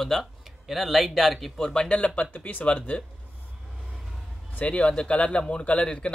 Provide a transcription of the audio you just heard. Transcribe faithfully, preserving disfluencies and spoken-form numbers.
தான். ஏன்னா light dark. இப்போ ஒரு பண்டலில் பத்து பீஸ் வருது. சரி, அந்த கலரில் மூணு கலர் இருக்குது.